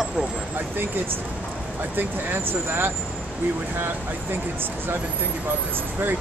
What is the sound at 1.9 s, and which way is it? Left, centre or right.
Speech, right.